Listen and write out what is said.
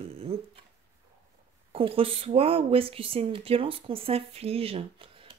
qu'on reçoit ou est-ce que c'est une violence qu'on s'inflige?